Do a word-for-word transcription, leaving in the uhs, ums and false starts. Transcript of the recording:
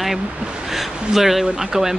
I literally would not go in.